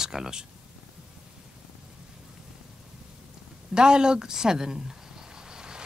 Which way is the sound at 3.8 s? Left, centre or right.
Right.